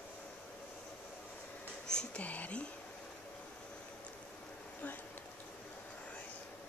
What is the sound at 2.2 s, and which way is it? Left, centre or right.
Speech, left.